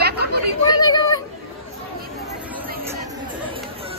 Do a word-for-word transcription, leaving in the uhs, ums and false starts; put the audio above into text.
Where are they going?